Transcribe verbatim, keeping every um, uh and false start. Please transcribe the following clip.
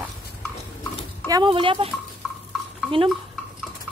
Ya, mau beli apa? Minum.